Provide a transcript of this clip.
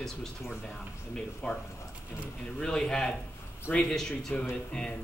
This was torn down and made a parking lot. And it really had great history to it, and